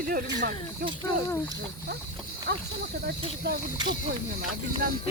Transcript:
Biliyorum bak çok gördük burada. Akşama kadar çocuklar burada top oynuyorlar. Bilmem.